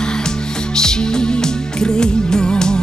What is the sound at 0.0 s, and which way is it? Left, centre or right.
Music, centre.